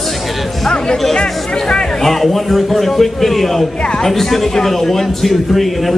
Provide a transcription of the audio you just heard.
I wanted to record a quick video. I'm just going to give it a 1, 2, 3, and everybody.